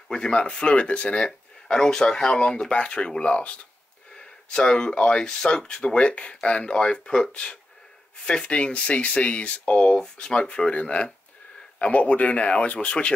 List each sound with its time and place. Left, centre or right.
0.1 s speech: centre